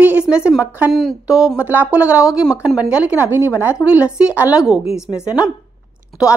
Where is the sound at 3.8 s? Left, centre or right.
Centre.